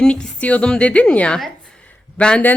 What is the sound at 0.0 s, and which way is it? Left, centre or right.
A man's voice, left.